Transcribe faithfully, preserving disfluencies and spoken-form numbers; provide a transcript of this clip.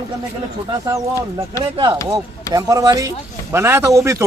करने के लिए छोटा सा वो लकड़े का वो टेम्पररी बनाया था, वो भी तोड़।